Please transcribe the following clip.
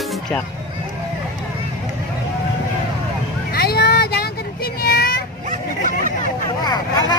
Puncak. Ayo, jangan kencing ya.